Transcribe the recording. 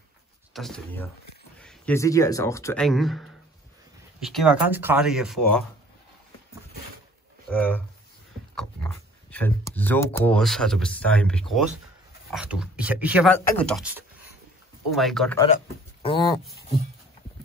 Was ist das denn hier? Hier seht ihr, ist auch zu eng. Ich gehe mal ganz gerade hier vor. Guck mal. Ich bin so groß. Also bis dahin bin ich groß. Ach du, ich hab was angedotzt. Oh mein Gott, Leute. Oh.